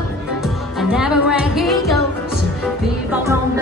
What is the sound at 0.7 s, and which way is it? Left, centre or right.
Music, centre.